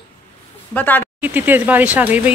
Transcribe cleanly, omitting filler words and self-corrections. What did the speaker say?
बता कितनी तेज बारिश आ गई भाई।